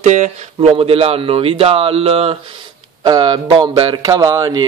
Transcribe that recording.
L'uomo dell'anno Vidal, Bomber Cavani.